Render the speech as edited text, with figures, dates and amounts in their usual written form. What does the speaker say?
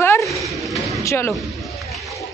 घर। चलो।